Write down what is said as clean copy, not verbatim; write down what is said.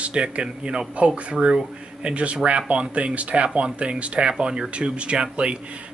Stick and, you know, poke through and just rap on things, tap on things, tap on your tubes gently.